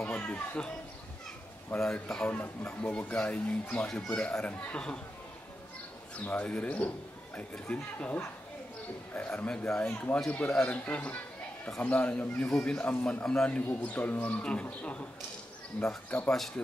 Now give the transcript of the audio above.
Mbapat bi ma daal di taxaw nag, ndax booba gars yi ñu ngi commencé bëre arène. Suñu ay gëree ay Hercule, ay armée, gars yi ñu commencé bëre arène. Te xam naa ne ñoom niveau bi ñu am, man am naa niveau bu toll noonu tamit, ndax capacité.